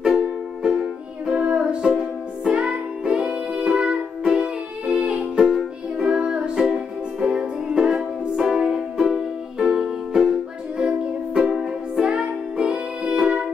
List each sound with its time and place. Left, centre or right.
1.3 s music: right
10.8 s music: right
11.4 s music: centre